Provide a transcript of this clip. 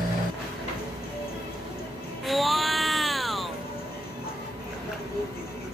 Wow!